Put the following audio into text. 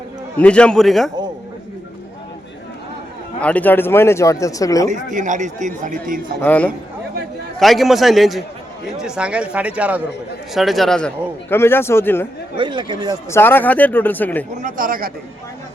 निजामपुरी का? हो. अडीच अडीच महिन्याचे वाटतात सगळे हो. 2.5 3, 2.5 3, 3.5. हा ना. काय किंमत सांगितली यांची? यांचे सांगायला 4,500 रुपये. 4,500. हो. कमी जास्त होतील ना? होईल ना कमी जास्त. चारा खाते टोटल सगळे? पूर्ण चारा खाते.